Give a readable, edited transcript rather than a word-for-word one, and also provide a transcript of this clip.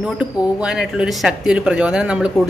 മുന്നോട്ട് പോകാനായിട്ടുള്ളൊരു ശക്തി, ഒരു പ്രചോദനം നമ്മൾ.